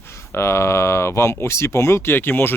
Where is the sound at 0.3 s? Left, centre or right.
Left.